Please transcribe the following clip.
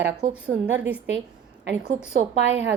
खूप सुंदर दिसते आणि खूप सोपा आहे हा.